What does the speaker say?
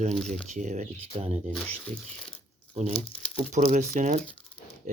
Önceki, evet, iki tane demiştik. Bu ne? Bu profesyonel.